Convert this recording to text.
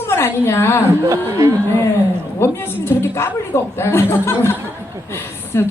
아니냐. 네, 원미연 씨는 저렇게 까불 리가 없다. 그래가지고. 자,